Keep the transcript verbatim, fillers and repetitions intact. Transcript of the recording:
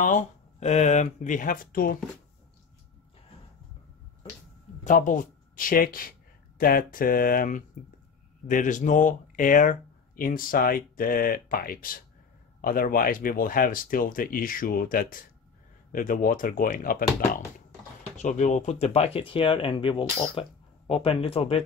Now um, we have to double check that um, there is no air inside the pipes. Otherwise we will have still the issue that the water going up and down. So we will put the bucket here and we will open open a little bit.